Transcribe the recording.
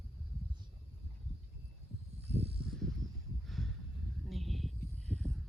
นี่